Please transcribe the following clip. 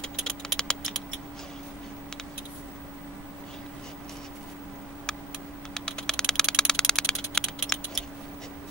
(no speech)